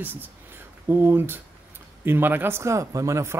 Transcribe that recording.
Und in Madagaskar, bei meiner Frau.